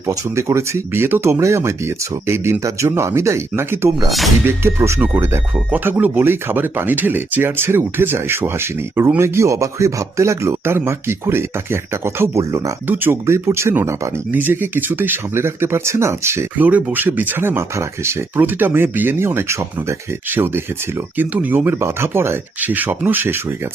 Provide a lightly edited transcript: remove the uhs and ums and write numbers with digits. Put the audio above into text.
পছন্দ করেছি? বিয়ে তো তোমরাই আমায় দিয়েছো, এই দিনটার জন্য আমি দায়ী নাকি তোমরা? বিবেককে প্রশ্ন করে দেখো। কথাগুলো বলেই খাবারে পানি ঢেলে চেয়ার ছেড়ে উঠে যায় সুহাসিনী। রুমে গিয়ে অবাক হয়ে ভাবতে লাগলো তার মা কি করে তাকে একটা কথাও বলল না। দু চোখ বেয়ে পড়ছে নোনা পানি। নিজেকে কিছুতেই সামলে রাখতে পারছে না আজ সে। ফ্লোরে বসে বিছানায় মাথা রাখে সে। প্রতিটা মেয়ে বিয়ে নিয়ে অনেক স্বপ্ন দেখে, সেও দেখেছিল, কিন্তু নিয়মের বাধা পড়ায় সেই স্বপ্ন শেষ হয়ে গেছে।